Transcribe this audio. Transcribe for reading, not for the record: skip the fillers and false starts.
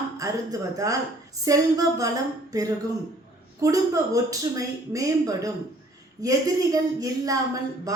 அருந்துவதால் செல்வ வளம் பெருகும், குடும்ப ஒற்றுமை மேம்படும், எதிரிகள் இல்லாமல்.